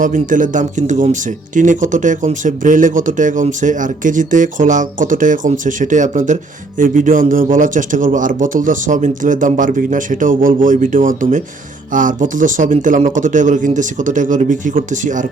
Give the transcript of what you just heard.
Soybean তেলের দাম কিন্তু কমছে। টিনে কত টাকা কমছে, ব্রেলে কত টাকা কমছে, আর কেজিতে খোলা কত টাকা কমছে সেটাই আপনাদের এই ভিডিওর মাধ্যমে বলার চেষ্টা করবো। আর বোতলজাত সয়াবিন তেলের দাম বাড়বে কিনা সেটাও বলবো এই ভিডিওর মাধ্যমে। আর বোতলজাত সয়াবিন তেল আমরা কত টাকা করে কিনতেছি, কত টাকা করে বিক্রি করতেছি, আর